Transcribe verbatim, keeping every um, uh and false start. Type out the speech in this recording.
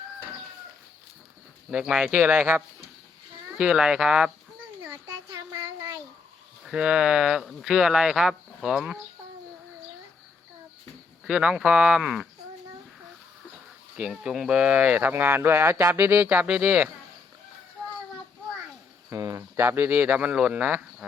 เด็กใหม่ชื่ออะไรครับ ชื่ออะไรครับ หนูจะทำอะไร ชื่อชื่ออะไรครับ ผม ชื่อน้องฟอร์ม เก่งจุงเบยทำงานด้วยเอาจับดีๆจับดี ช่วยมาป่วย ๆอืมจับดีๆเดี๋ยวมันหล่นนะ